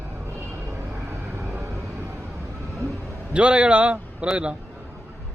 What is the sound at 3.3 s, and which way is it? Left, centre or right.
A man's voice, centre.